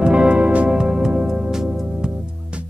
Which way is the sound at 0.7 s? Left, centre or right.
Centre.